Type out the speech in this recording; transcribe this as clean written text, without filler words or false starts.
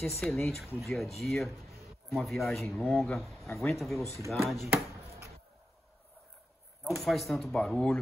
Excelente pro dia a dia, uma viagem longa, aguenta velocidade, não faz tanto barulho.